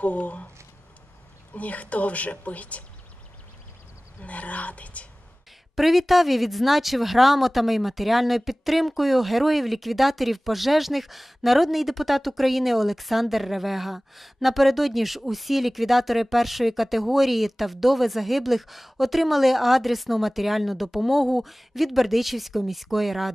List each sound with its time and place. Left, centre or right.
0.0 s speech: left
1.5 s a woman's voice: left
4.2 s a woman's voice: left
5.8 s speech: centre